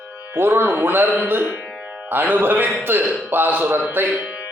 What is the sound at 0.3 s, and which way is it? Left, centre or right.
A man's voice, right.